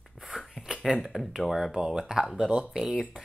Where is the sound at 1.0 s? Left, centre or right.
Centre.